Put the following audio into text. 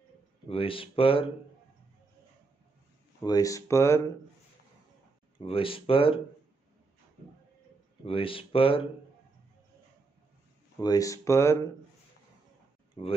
Whisper, whisper, whisper, whisper, whisper.